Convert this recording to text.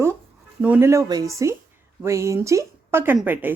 నూనెలో వేసి వేయించి పక్కన పెట్టేసి.